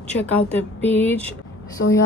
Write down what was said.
Check out their page. So yeah.